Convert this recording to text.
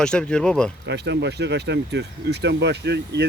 Kaçta bitiyor baba? Kaçtan başlıyor, kaçtan bitiyor? 3'ten başlıyor, 7.